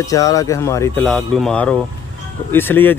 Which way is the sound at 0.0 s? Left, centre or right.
Centre.